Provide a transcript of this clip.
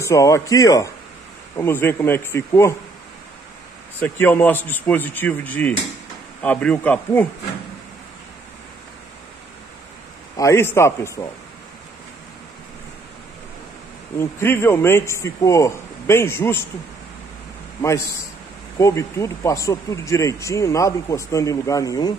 Pessoal, aqui, ó, vamos ver como é que ficou. Isso aqui é o nosso dispositivo de abrir o capô. Aí está, pessoal. Incrivelmente ficou bem justo, mas coube tudo, passou tudo direitinho, nada encostando em lugar nenhum.